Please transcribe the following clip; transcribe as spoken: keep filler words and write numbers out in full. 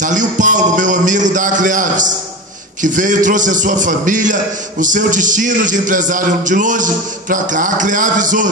Está ali o Paulo, meu amigo da Acreaves, que veio, trouxe a sua família, o seu destino de empresário de longe para cá. Acreaves hoje.